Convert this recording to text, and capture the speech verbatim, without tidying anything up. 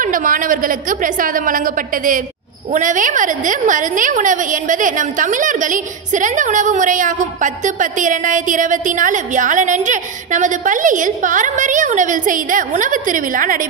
கொண்ட மாணவர்களுக்கு பிரசாதம் வழங்கப்பட்டது. உணவே மருந்து, மருந்தே உணவு என்பது நம் தமிழர்களின் சிறந்த உணவு முறையாகும். பத்து பத்து இரண்டாயிரத்தி இருபத்தி நாலு வியாழனன்று நமது பள்ளியில் பாரம்பரிய உணவில் செய்த உணவு திருவிழா நடைபெற்றது.